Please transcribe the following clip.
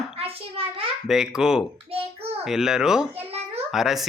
ಆಶೀರ್ವಾದ ಬೇಕು. ಬೇಕು. ಎಲ್ಲರೂ ಎಲ್ಲರೂ. ಹರಸಿ.